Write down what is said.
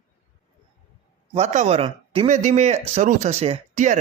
વાતાવરણ ધીમે ધીમે શરૂ થશે ત્યારે.